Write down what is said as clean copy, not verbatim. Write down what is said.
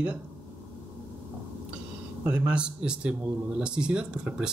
Además, este módulo de elasticidad, pues, representa